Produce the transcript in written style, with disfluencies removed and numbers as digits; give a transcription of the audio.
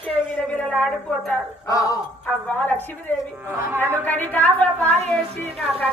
విలవిలలాడిపోతారు. అవ్వా లక్ష్మీదేవి, నన్ను కని కాపల పాలు వేసి నా.